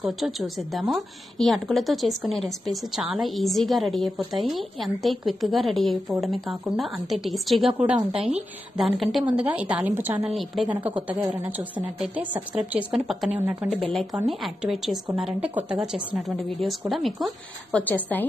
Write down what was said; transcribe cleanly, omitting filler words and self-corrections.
చేసుకోవచ్చో చూసిద్దాము. ఈ అటుకులతో చేసుకునే రెసిపీస్ చాలా ఈజీగా రెడీ అయిపోతాయి. అంతే క్విక్గా రెడీ అయిపోవడమే కాకుండా అంతే టేస్టీగా కూడా ఉంటాయి. దానికంటే ముందుగా ఈ తాలింపు ఛానల్ని ఇప్పుడే కనుక కొత్తగా ఎవరైనా చూస్తున్నట్టయితే సబ్స్క్రైబ్ చేసుకుని పక్కనే ఉన్నటువంటి బెల్ ఐకాన్ని యాక్టివేట్ చేసుకున్నారంటే కొత్తగా చేస్తున్నటువంటి వీడియోస్ కూడా మీకు వచ్చేస్తాయి.